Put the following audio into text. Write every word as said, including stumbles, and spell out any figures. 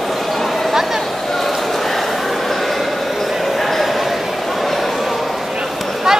반대로.